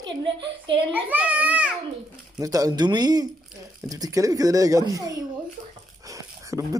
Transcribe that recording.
كنا بنفطر اندومي. نفتح اندومي؟ انت بتتكلمي كده ليه يا جدع؟ أيوه. يخرب بيت.